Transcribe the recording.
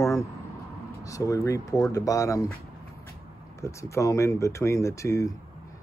So we re-poured the bottom, put some foam in between the two.